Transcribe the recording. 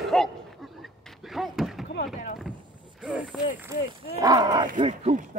Come on, Thanos. Good, good, good, good. Ah, good cooch.